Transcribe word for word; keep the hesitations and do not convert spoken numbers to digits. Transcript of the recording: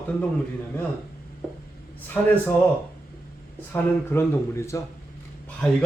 어떤 동물이냐면 산에서 사는 그런 동물이죠. 바위가.